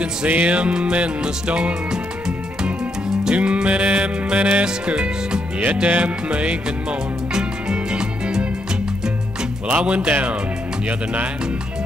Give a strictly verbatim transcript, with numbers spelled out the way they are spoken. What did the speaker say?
Can see 'em in the store. Too many, many skirts, yet they're making more. Well, I went down the other night.